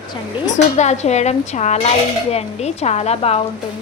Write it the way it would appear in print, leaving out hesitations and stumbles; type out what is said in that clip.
మసూర్ దాల్ చేయడం చాలా ఈజీ అండి, చాలా బాగుంటుంది.